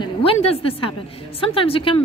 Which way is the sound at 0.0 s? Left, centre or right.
Left.